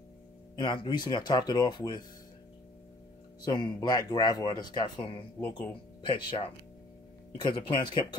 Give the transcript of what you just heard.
And I recently topped it off with some black gravel I just got from a local pet shop because the plants kept